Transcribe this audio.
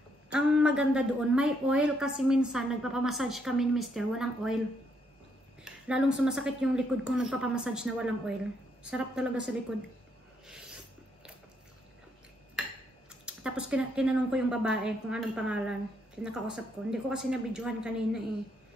Ang maganda doon, may oil kasi minsan nagpapamassage kami ni Mister, walang oil. Lalong sumasakit yung likod kung nagpapamassage na walang oil. Sarap talaga sa likod. Tapos tinanong ko yung babae kung anong pangalan. Kinakausap ko. Hindi ko kasi nabidyohan kanina eh.